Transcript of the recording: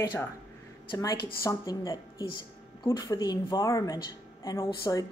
Better, to make it something that is good for the environment and also